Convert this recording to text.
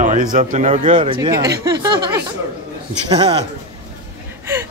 Oh, he's up to no good again.